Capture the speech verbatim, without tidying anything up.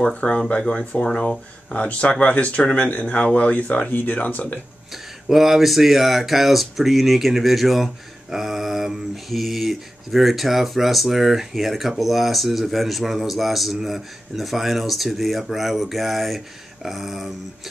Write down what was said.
Crown by going four and oh. Uh, just talk about his tournament and how well you thought he did on Sunday. Well, obviously, uh, Kyle's a pretty unique individual. Um, he, he's a very tough wrestler. He had a couple losses, avenged one of those losses in the in the finals to the Upper Iowa guy. Um,